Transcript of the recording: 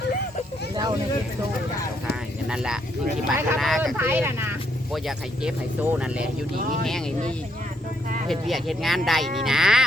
เจ้าในเจ็บโต ใช่ นั่นละสิ่งที่ปรารถนาก็คือบ่อยากให้เจ็บให้โซ่นั่นแหละ อยู่ดีมีแฮง ให้มีเฮ็ดเวียกเฮ็ดงานได้นี่นะ